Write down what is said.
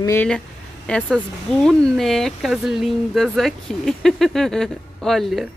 Vermelha, essas bonecas lindas aqui. Olha.